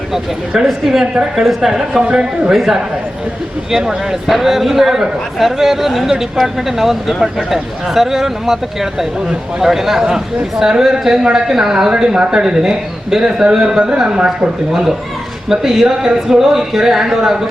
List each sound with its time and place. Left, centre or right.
0.1 s a man's voice: centre
2.0 s speech: right
2.5 s a man's voice: centre